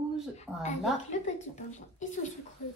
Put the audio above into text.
Voilà. Avec le petit pingouin et son sucre.